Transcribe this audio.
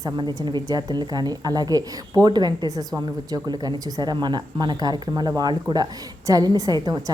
సంబంధించిన విద్యార్థులు కానీ, అలాగే పోర్టు వెంకటేశ్వర స్వామి ఉద్యోగులు కానీ చూసారా, మన కార్యక్రమాల్లో వాళ్ళు కూడా చలిని సైతం.